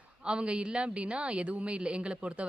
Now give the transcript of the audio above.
அவங்க இல்லை அப்படின்னா எதுவுமே இல்லை எங்களை பொறுத்த.